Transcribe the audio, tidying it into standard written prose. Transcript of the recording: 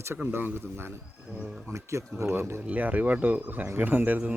ഒക്കെ ഉണ്ടാവും നമുക്ക് തിന്നാൻ, ഉണക്കി വെക്കും. വലിയ അറിവാട്ടോ ശങ്കരന്റെ അടുത്ത്.